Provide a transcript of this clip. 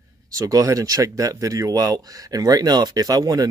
So go ahead and check that video out. And right now, if I want to